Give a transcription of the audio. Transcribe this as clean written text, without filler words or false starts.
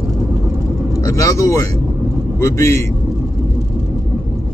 Another one would be